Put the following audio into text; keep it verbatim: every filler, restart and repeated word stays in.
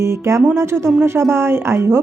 কেমন আছো তোমরা সবাই? I hope.